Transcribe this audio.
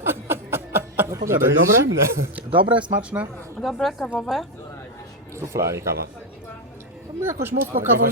No powiadaj, dobre? Zimne. Dobre, smaczne. Dobre, kawowe. Trufla, a nie kawa. No, jakoś mocno kawą.